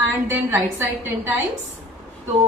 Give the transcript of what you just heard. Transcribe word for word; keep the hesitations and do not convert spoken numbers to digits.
And then right side ten times. तो।